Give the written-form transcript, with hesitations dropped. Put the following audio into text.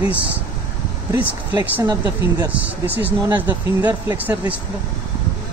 Is brisk flexion of the fingers. This is known as the finger flexor reflex.